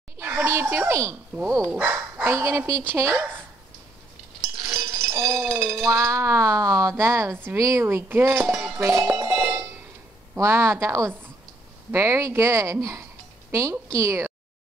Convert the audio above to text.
Brady, what are you doing? Whoa. Are you going to be Chase? Oh, wow. That was really good, Brady. Wow, that was very good. Thank you.